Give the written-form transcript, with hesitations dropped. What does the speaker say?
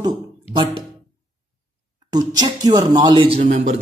But to check your knowledge, remember.